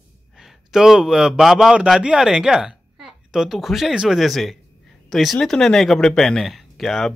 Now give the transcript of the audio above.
तो बाबा और दादी आ रहे हैं क्या? तो तू खुश है इस वजह से, तो इसलिए तूने नए कपड़े पहने? क्या।